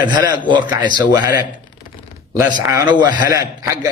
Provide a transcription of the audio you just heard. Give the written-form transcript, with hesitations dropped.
Halaag u horkacaysa, waa halaag. Laascaano waa halaag xagga.